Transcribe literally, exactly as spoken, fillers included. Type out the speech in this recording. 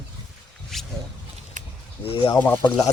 Hindi ako makapaglakad.